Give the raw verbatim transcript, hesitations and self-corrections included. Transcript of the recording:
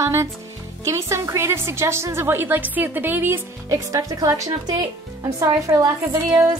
Comments. Give me some creative suggestions of what you'd like to see with the babies. Expect a collection update. I'm sorry for the lack of videos.